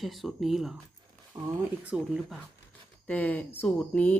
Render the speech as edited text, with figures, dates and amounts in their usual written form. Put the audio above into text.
ใช่สูตรนี้เหรอ อ๋อ อีกสูตรหรือเปล่า แต่สูตรนี้